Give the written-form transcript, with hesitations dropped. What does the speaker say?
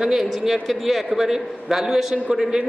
সঙ্গে ইঞ্জিনিয়ারকে দিয়ে একেবারে ভ্যালুয়েশন করে নিলেন।